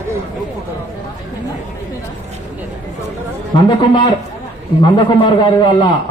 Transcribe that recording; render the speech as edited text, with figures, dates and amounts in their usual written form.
నందకుమార్ గారి వాళ్ళ.